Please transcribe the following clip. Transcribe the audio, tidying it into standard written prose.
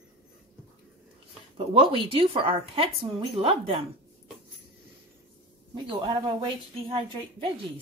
But what we do for our pets when we love them, we go out of our way to dehydrate veggies.